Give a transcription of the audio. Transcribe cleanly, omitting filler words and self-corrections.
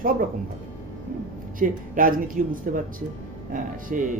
সব রকমভাবে। সে রাজনীতিও বুঝতে পারছে, হ্যাঁ, সে।